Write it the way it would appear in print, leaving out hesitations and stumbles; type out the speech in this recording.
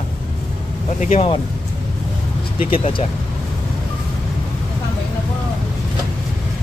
Oh, niki mawon. Sedikit aja.